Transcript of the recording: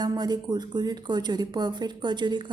मध्ये कुरकुरीत कचोरी, परफेक्ट कचोरी.